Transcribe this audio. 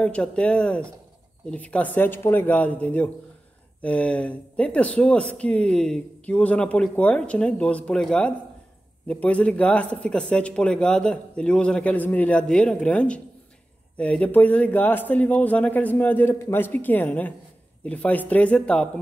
Até ele ficar 7 polegadas, entendeu? Tem pessoas que usam na policorte, né? 12 polegadas. Depois ele gasta, fica 7 polegadas, ele usa naquela esmerilhadeira grande. E depois ele gasta, ele vai usar naquela esmerilhadeira mais pequena, né? Ele faz 3 etapas.